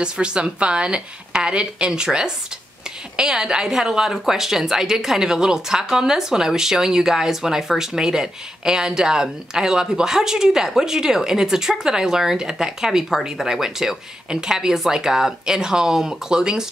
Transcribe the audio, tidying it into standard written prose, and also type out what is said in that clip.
Just for some fun added interest. And I'd had a lot of questions. I did kind of a little tuck on this when I was showing you guys when I first made it. And I had a lot of people, how'd you do that? What'd you do? And it's a trick that I learned at that Cabi party that I went to. And Cabi is like a in-home clothing store.